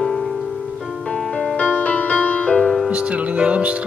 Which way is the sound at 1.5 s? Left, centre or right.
Left.